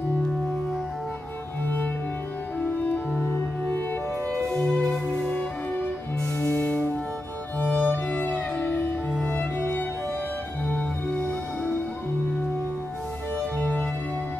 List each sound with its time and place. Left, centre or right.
7.5 s music: left
13.6 s music: left